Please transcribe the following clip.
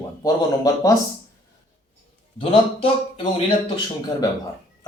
পর্ব নম্বর 5, ধনাত্মক এবং ঋণাত্মক সংখ্যার ব্যবহার।